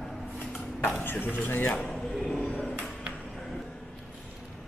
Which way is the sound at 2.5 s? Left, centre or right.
Left.